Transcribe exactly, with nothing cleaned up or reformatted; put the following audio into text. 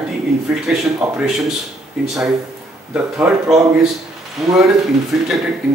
Anti-infiltration operations inside. The third prong is whoever is infiltrated in.